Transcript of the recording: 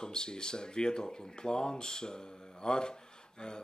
Komisijas viedokli un plānus ar.